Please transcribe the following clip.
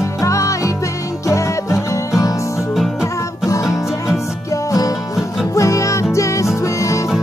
I've been given, so I'm never gonna dance again the way I danced with.